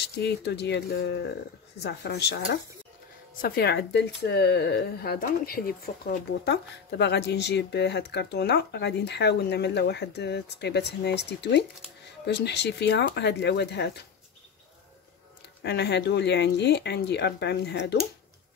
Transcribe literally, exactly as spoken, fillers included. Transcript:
شتيتو ديال زعفران شعره. صافي عدلت هذا الحليب فوق بوطه. دابا غادي نجيب هاد كرتونة، غادي نحاول نعمل لها واحد تقيبات هنايا ستيتوين باش نحشي فيها هاد العواد هادو. أنا هادو اللي عندي، عندي أربعة من هادو.